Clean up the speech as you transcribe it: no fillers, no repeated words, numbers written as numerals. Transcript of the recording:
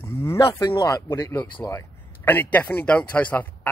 Nothing like what it looks like. And it definitely don't taste like